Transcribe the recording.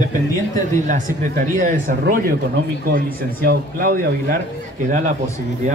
Dependiente de la Secretaría de Desarrollo Económico, el licenciado Claudio Aguilar, que da la posibilidad.